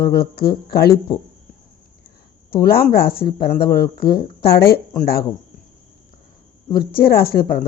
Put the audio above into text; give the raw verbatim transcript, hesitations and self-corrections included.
பிறந்தவர்களுக்கு களிப்பு. துலாம் ராசியில் பிறந்தவர்களுக்கு தடை உண்டாகும். விருச்சிக ராசியில் பிறந்த.